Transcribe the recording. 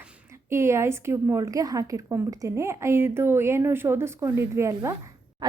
ಈ ice cube ಮೋಲ್ಡ್ಗೆ ಹಾಕಿಟ್ಕೊಂಡ್ಬಿಡ್ತೀನಿ. ಇದು ಏನು ಶೋಧಿಸ್ಕೊಂಡಿದ್ವಿ ಅಲ್ವಾ?